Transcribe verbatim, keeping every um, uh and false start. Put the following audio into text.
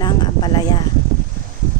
Ng ampalaya.